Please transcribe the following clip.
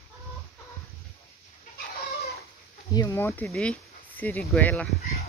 E um monte de siriguela.